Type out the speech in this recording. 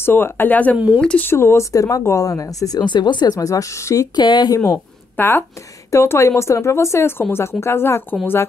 Aliás, é muito estiloso ter uma gola, né? Não sei vocês, mas eu acho chiquérrimo, tá? Então eu tô aí mostrando pra vocês como usar com casaco, como usar.